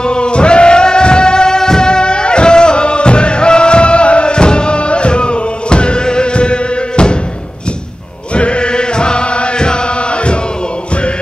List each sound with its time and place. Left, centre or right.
0.0 s music: left
8.4 s chant: left